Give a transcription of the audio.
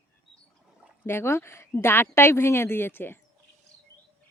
দেখো দাঁতটাই ভেঙে দিয়েছে।